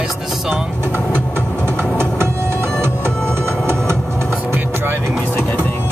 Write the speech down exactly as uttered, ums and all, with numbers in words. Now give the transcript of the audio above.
This song. It's good driving music, I think.